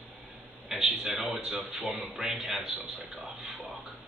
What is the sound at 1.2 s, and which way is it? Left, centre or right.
A man's voice, centre.